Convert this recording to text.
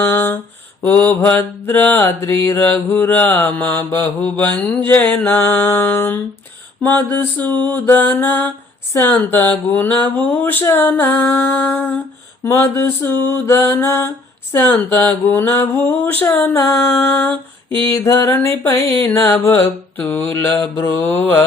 ఓ భద్రాద్రి రఘురామ బహుభంజన. మధుసూదన శాంత గుణభూషణ, మధుసూదన శాంత గుణభూషణ, ఈ ధరణి పైన భక్తుల బ్రోవ.